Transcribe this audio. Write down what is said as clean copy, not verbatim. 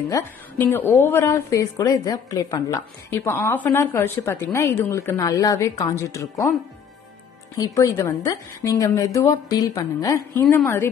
நீங்க overall face கூட இதை அப்ளை பண்ணலாம். இப்போ half an hour கழிச்சு பாத்தீங்கன்னா இது உங்களுக்கு நல்லாவே காஞ்சிட்டு இருக்கும். இப்போ இதை வந்து நீங்க மெதுவா பீல் பண்ணுங்க. இந்த மாதிரி.